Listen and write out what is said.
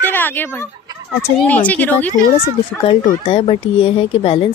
आगे बढ़। अच्छा जी, मंकी बार थोड़ा सा डिफ़िकल्ट होता है, बट ये है कि बैलेंस।